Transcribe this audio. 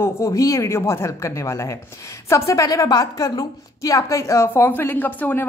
को भी ये वीडियो बहुत हेल्प करने वाला है। सबसे पहले मैं बात कर लूँ कि आपका फॉर्म फिलिंग कब से होने